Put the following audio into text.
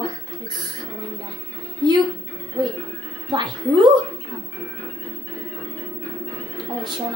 It's Olinga. You wait, by who? Oh, he's showing.